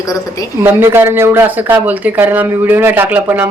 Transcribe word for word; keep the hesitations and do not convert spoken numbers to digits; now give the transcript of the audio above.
करत होते. मम्मी कारण एवढं असं का बोलते? कारण आम्ही व्हिडिओ नाही टाकला, पण.